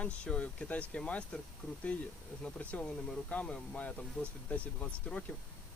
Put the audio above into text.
Що китайський майстер крутий, з напрацьованими руками, має там досвід 10-20 років.